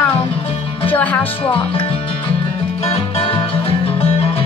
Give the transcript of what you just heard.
Jailhouse Rock.